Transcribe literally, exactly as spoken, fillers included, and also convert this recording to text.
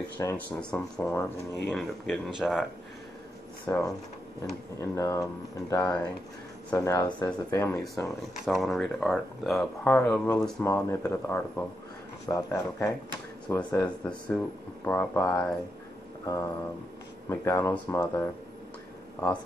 Exchanged in some form, and he ended up getting shot. So, and, and, um, and dying. So now it says the family is suing. So I want to read a art, uh, part of a really small snippet of the article about that, okay? So it says the suit brought by um, McDonald's mother, also